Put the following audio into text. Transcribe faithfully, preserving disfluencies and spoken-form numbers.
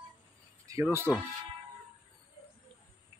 ठीक है दोस्तों।